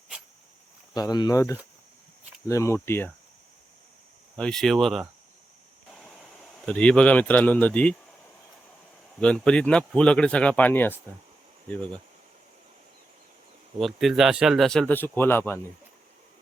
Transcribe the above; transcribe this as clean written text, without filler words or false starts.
कारण नद लय मोठी आहे. हय शेवर हा. तर ही बघा मित्रांनो नदी. गणपतीत ना फुल अकडे सगळा पाणी असतं. हे बघा, वरती जाशाल जाशाल तसे खोला पाणी.